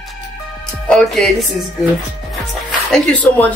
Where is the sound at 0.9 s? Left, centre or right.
Centre.